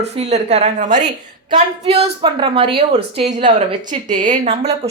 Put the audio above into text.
ஃபீல்டில் இருக்காராங்கிற மாதிரி கன்ஃபியூஸ் பண்ணுற மாதிரியே ஒரு ஸ்டேஜில் அவரை வச்சுட்டு நம்மளை.